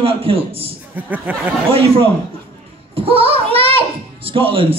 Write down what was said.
About kilts. Where are you from? Portland! Scotland.